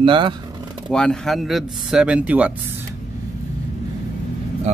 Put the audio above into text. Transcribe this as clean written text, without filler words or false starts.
Na 170 watts.